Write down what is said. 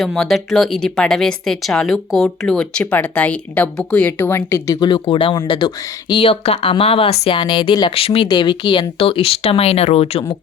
మొదట్లో ఇది పడవేస్తే చాలు, కోట్లు వచ్చి పడతాయి. డబ్బుకు ఎటువంటి దిగులు కూడా ఉండదు. ఈ యొక్క అమావాస్య అనేది లక్ష్మీదేవికి ఎంతో ఇష్టమైన రోజు.